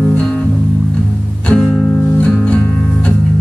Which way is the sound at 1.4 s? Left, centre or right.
Centre.